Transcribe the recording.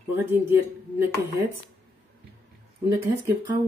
وغادي ندير النكهات، والنكهات كيبقاو.